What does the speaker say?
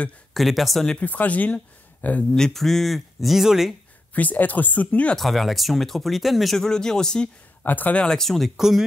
Que les personnes les plus fragiles, les plus isolées, puissent être soutenues à travers l'action métropolitaine, mais je veux le dire aussi à travers l'action des communes.